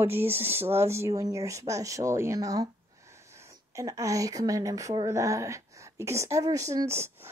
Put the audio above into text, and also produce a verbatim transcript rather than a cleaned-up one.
Jesus loves you and you're special, you know? And I commend him for that. Because ever since